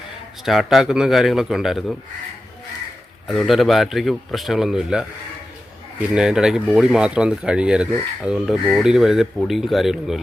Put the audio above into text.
സ്റ്റാർട്ടാക്കുന്ന കാര്യങ്ങളൊക്കെ ഉണ്ടായിരുന്നു. അതുകൊണ്ട് തന്നെ ബാറ്ററിക്ക് പ്രശ്നങ്ങളൊന്നുമില്ല. പിന്നെ അതിന്റെ ഇടയ്ക്ക് ബോഡി മാത്രം ഒന്ന് കഴുകിയായിരുന്നു. അതുകൊണ്ട് ബോഡിയിൽ വലിയ പൊടിയും കാര്യങ്ങളൊന്നുമില്ല.